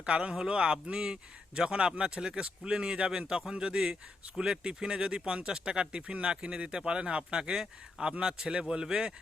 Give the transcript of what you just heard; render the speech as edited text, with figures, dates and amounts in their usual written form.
কারণ হলো, আপনি যখন আপনার ছেলেকে স্কুলে নিয়ে যাবেন, তখন যদি স্কুলের টিফিনে যদি 50 টাকার টিফিন না কিনে দিতে পারেন, আপনাকে আপনার ছেলে বলবে।